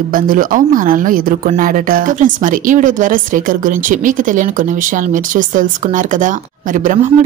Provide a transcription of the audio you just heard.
ఇబ్బందులు, అవమానాలను ఎదుర్కొన్నాడట. ఫ్రెండ్స్, మరి ఈ వీడియో ద్వారా శ్రీకర్ గురించి మీకు తెలియని కొన్ని విషయాలు మీరు చూసి తెలుసుకున్నారు కదా. మరి బ్రహ్మముడి